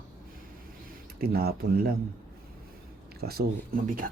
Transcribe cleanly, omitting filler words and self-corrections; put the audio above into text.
Tinapon lang. Kaso mabigat.